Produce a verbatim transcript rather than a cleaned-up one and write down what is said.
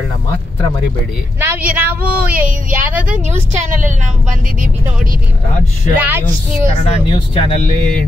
ಮಾತ್ರ ಮರಿಬೇಡಿ. ನಾವ್ ನಾವು ಯಾವ್ದಾದ್ರು ನ್ಯೂಸ್ ಚಾನೆಲ್ ಅಲ್ಲಿ ನಾವು ಬಂದಿದೀವಿ ನೋಡಿ ನೀವು. Raj Raj News. Kannada news channel.